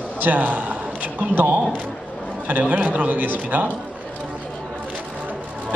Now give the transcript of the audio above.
자, 조금 더 촬영을 하도록 하겠습니다.